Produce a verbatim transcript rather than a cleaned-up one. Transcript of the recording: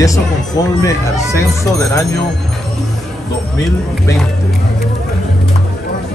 Eso conforme al censo del año dos mil veinte.